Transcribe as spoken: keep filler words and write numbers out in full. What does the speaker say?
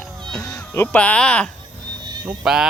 หนูปลา หนูปลา